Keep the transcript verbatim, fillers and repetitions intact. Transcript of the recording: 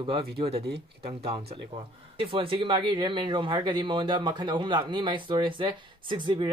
ꯑꯗꯨꯒ ꯚꯤꯗꯤꯑꯣꯗꯗꯤ ꯈꯤꯇꯪ ꯗꯥꯎꯟ ꯆꯠꯂꯦꯀꯣ। ꯁꯤ ꯐꯣꯟꯁꯤꯒꯤ ꯃꯥꯒꯤ ꯔꯦꯝ ꯑꯦꯟ ꯔꯣꯝ ꯍꯥꯏꯔꯒꯗꯤ ꯃꯉꯣꯟꯗ ꯃꯈꯜ ꯑꯍꯨꯝ ꯂꯥꯛꯅꯤ। ꯃꯥꯒꯤ ꯁ꯭ꯇꯣꯔꯦꯖꯁꯦ ꯁꯤꯛꯁ ꯖꯤꯕꯤ।